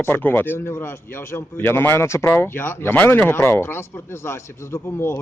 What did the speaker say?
Паркуватися. Суб'єктивне враження. Я вже вам повідомив. Я не маю на це право? Я маю на нього право? Транспортний засіб за допомогою.